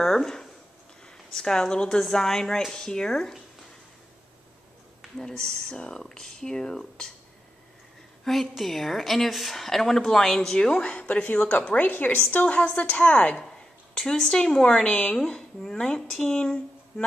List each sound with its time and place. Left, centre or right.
0.0 s speech: centre
5.1 s speech: centre
8.2 s a woman's voice: centre
10.8 s a woman's voice: left
11.9 s a woman's voice: left
13.9 s speech: centre
15.2 s speech: centre